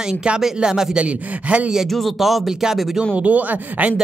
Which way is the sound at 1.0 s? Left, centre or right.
Right.